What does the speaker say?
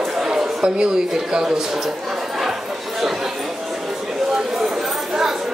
Помилуй Игорька, Господи.